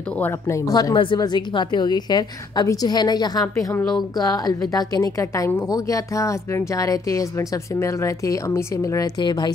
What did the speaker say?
तो और अपना ही बहुत मज़े मज़े की बातें हो गई। खैर अभी जो है ना यहाँ पे हम लोग अलविदा कहने का टाइम हो गया था। हस्बैंड जा रहे थे, हस्बैंड सबसे मिल रहे थे, अम्मी से मिल रहे थे, भाई।